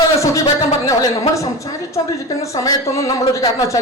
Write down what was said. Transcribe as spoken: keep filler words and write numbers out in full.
സുധീപേട്ടൻ പറഞ്ഞ പോലെ നമ്മൾ സംസാരിച്ചുകൊണ്ടിരിക്കുന്ന സമയത്തൊന്നും നമ്മളൊരു കാരണവശാലും.